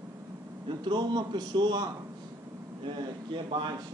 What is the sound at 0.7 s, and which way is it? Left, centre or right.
A man's voice, right.